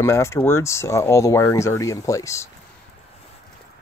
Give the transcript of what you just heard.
Afterwards, all the wiring's already in place.